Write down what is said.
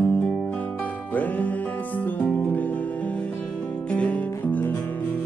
Per questo amore che mi dai.